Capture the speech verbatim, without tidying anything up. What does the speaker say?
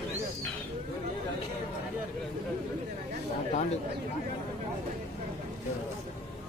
தாண்டி.